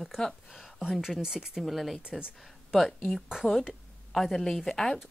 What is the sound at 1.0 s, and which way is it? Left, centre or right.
Speech, centre.